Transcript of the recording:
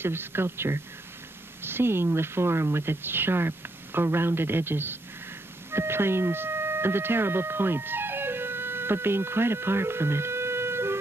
Of sculpture, seeing the form with its sharp or rounded edges, the planes and the terrible points, but being quite apart from it.